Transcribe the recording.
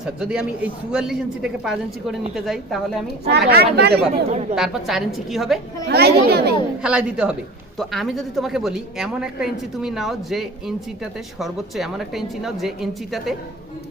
যদি আমি এই 44 ইঞ্চি থেকে 5 ইঞ্চি করে নিতে যাই, তাহলে আমি 8 বার নিতে পারবো। তারপর 4 ইঞ্চি কি হবে? ফেলাই দিতে হবে। তো আমি যদি তোমাকে বলি এমন একটা ইঞ্চি তুমি নাও যে ইঞ্চিটাতে সর্বোচ্চ, এমন একটা ইঞ্চি নাও যে ইঞ্চিটাতে